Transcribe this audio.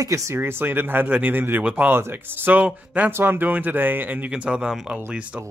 Take it seriously and didn't have anything to do with politics. So that's what I'm doing today, and you can tell them at least a